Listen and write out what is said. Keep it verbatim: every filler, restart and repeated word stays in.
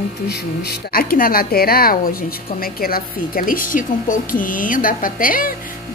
Muito justa. Aqui na lateral, ó, gente, como é que ela fica? Ela estica um pouquinho, dá pra até